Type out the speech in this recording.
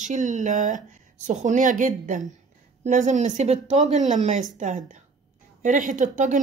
يشيل سخونية جدا. لازم نسيب الطاجن لما يستهدى. ريحة الطاجن.